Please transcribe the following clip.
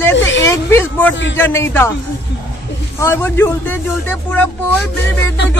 एक भी sport teacher नहीं था और वो झूलते झूलते पूरा पोल मेरे बेटे।